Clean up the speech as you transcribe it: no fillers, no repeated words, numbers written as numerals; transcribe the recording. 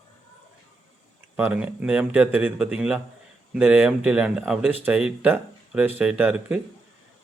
பாருங்கள், இந்த எம்டியாக தெரியுது பார்த்தீங்களா? இந்த எம்டி லேண்ட் அப்படியே ஸ்ட்ரைட்டாக இருக்குது.